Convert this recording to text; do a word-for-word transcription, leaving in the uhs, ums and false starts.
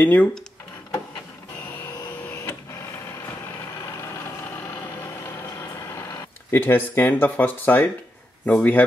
Continue. It has scanned the first side. Now we have